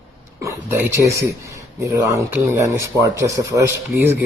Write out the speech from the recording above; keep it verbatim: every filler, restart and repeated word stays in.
దయచేసి మీరు అంకుల్ని కానీ స్పాట్ చేస్తే ఫస్ట్ ప్లీజ్.